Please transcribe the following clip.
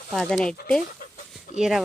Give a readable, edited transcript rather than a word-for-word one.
18, 20.